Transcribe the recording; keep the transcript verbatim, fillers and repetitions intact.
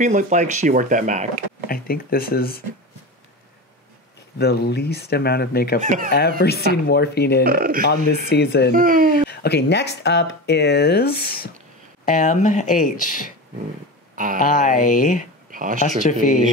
Looked like she worked at MAC. I think this is the least amount of makeup we've ever seen Morphine in on this season. Okay, next up is M H I apostrophe.